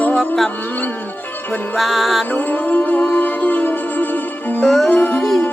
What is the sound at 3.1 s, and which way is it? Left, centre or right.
Music, left.